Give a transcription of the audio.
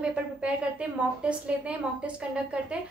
Paper prepare करते हैं, mock test लेते हैं, mock test conduct करते हैं।